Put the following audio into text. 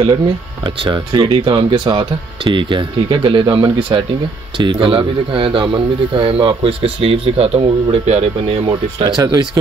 Colour में। अच्छा, 3D काम के साथ है। ठीक है, ठीक है, गले दामन की सेटिंग है। ठीक है, गला भी दिखाया, दामन भी दिखाया। मैं आपको इसके स्लीव्स दिखाता हूँ, वो भी बड़े प्यारे बने हैं, मोटिव स्टाइल। अच्छा, तो इसके